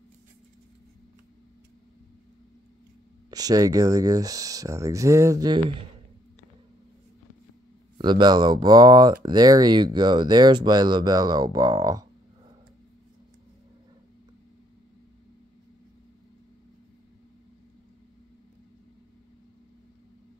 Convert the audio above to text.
Shai Gilgeous-Alexander. LaMelo Ball. There you go. There's my LaMelo Ball.